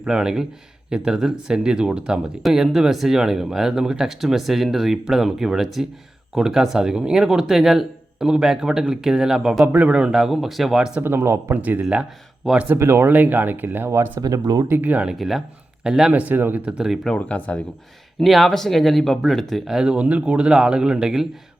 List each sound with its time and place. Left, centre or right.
0.0 s speech: centre
9.7 s a man's voice: right
10.0 s speech: centre
11.0 s speech: right
11.5 s speech: right
12.7 s speech: right
13.1 s speech: right
15.1 s speech: centre
16.1 s speech: right
16.6 s speech: centre
17.2 s speech: left
18.2 s speech: centre
19.6 s speech: centre